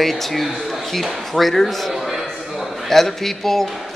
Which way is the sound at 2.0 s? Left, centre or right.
Centre.